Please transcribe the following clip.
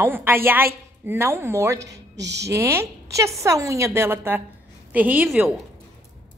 Ai, ai, não morde. Gente, essa unha dela tá terrível.